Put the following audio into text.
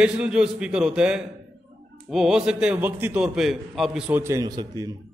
जो स्पीकर होता है वो हो सकता है वक्ती तौर पे आपकी सोच चेंज हो सकती है।